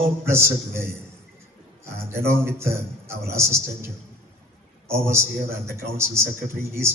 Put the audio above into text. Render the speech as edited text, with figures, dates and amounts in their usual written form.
Blessed way. And along with our assistant overseer and the council secretary, he is.